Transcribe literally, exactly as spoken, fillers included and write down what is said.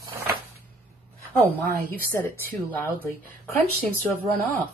Oh my, you've said it too loudly. Crunch seems to have run off.